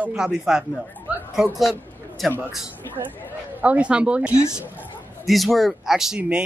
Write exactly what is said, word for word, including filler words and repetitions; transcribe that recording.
Probably five mil. Pro Club, ten bucks. Okay. Oh, he's humble. These, these were actually made.